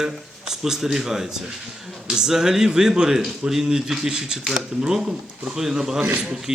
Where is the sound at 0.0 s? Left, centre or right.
Centre.